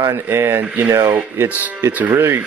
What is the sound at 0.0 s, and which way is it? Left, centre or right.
Speech, right.